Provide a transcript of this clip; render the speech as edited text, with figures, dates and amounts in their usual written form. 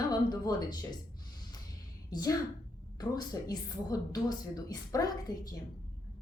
Вам доводить щось. Я просто із свого досвіду, із практики.